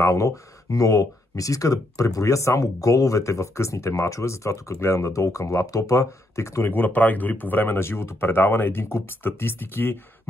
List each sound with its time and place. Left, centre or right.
0.0 s speech: left
6.6 s speech: left